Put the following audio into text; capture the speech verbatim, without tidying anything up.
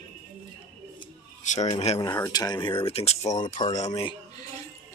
Sorry, I'm having a hard time here. Everything's falling apart on me.